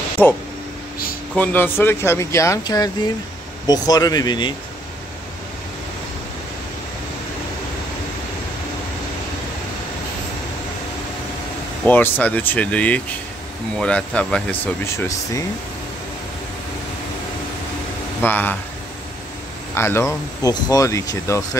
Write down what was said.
خب کندانسور کمی گرم کردیم، بخار رو می‌بینید. بار 141 مرتب و حسابی شستیم و الان بخاری که داخل.